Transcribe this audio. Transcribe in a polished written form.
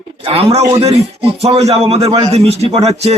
আমরা ওদের উৎসবে যাব, আমাদের বাড়িতে মিষ্টি পাঠাচ্ছে।